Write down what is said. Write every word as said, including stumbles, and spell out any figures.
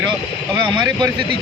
હવે અમારી પરિસ્થિતિ.